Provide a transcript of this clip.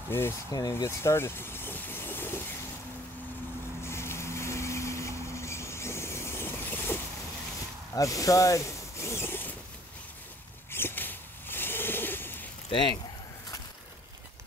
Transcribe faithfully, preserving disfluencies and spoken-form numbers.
Jeez, can't even get started. I've tried. Dang.